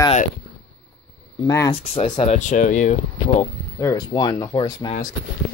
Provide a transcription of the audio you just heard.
Masks I said I'd show you. Well, there was one, the horse mask.